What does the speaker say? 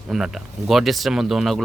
ওড়নাটা গর্জিয়াসের মধ্যে ওড়নাগুলো।